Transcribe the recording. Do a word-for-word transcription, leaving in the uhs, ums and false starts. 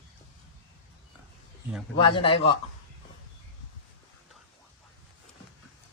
อิหยัง ว่าจะไหนก็